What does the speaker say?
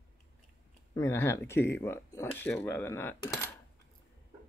I mean, I have the key, but I still rather not.